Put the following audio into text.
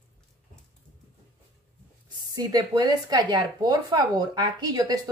Si te puedes callar, por favor, aquí yo te estoy.